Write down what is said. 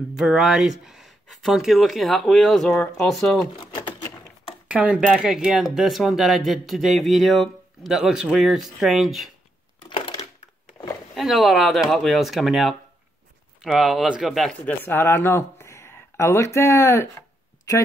Varieties, funky looking Hot Wheels, or also coming back again, this one that I did today video that looks weird, strange, and a lot of other Hot Wheels coming out. Well, let's go back to this. I don't know. I looked at, tried